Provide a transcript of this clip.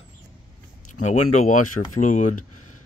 My window washer fluid.